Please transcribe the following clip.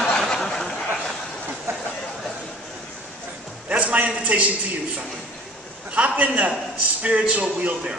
That's my invitation to you, Fenway. Hop in the spiritual wheelbarrow.